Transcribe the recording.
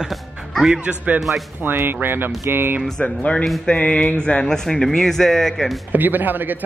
We've just been playing random games and learning things and listening to music. And have you been having a good